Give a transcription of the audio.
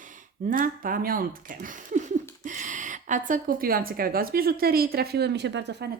Na pamiątkę. A co kupiłam ciekawego? Z biżuterii trafiły mi się bardzo fajne.